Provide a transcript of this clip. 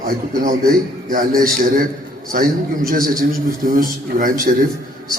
Aykut Ünal Bey, değerli eşleri, Sayın Gümüş'e seçilmiş müftümüz İbrahim Şerif,